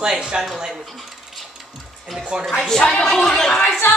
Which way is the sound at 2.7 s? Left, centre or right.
Centre.